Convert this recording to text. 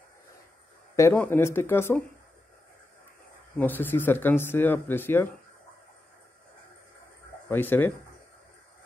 Pero en este caso, no sé si se alcance a apreciar. Ahí se ve.